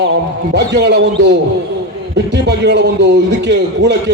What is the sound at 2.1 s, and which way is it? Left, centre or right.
A man's voice, right.